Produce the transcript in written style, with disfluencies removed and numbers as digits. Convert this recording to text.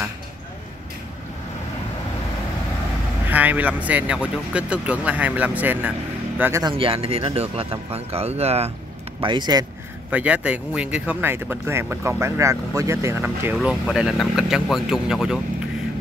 25 cm nha cô chú, kích thước chuẩn là 25 cm nè. Và cái thân dài này thì nó được là tầm khoảng cỡ 7 cm. Và giá tiền của nguyên cái khóm này thì bên cửa hàng bên con bán ra cũng với giá tiền là 5 triệu luôn. Và đây là 5 kênh trắng Quang Trung nha cô chú.